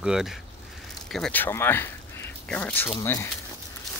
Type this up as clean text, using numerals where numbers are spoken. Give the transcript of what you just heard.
Good. Give it to me. Give it to me.